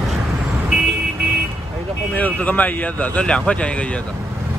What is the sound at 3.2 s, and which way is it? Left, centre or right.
Speech, centre.